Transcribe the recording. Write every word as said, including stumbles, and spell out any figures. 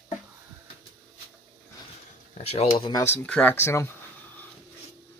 Actually, all of them have some cracks in them.